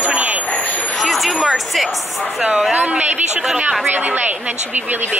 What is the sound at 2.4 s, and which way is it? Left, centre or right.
Speech, centre.